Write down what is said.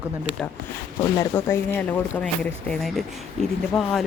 കൊടുക്കുന്നുണ്ട് കേട്ടോ. പിള്ളേർക്കൊക്കെ അതിന് ഇല കൊടുക്കാൻ ഭയങ്കര ഇഷ്ടമായിരുന്നു. അതിന്റെ ഇതിന്റെ വാൽ.